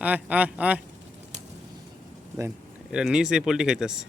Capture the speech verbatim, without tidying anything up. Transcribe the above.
আয় আয় আয়। দেন, এটা নিচে পোলট্রি খাইতেছে।